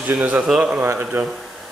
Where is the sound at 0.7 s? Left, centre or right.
Right.